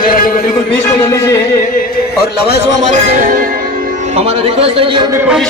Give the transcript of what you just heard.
बिल्कुल बीच में कर लीजिए। और लवाजमा मालिक है, हमारा रिक्वेस्ट है कि अपनी पोजीशन।